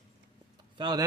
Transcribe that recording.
Foul.